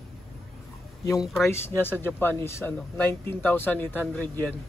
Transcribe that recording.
Yung price niya sa Japan is 19,800 yen.